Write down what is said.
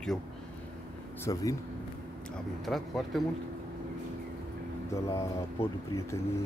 Eu să vin. Am intrat foarte mult de la podul Prieteniei.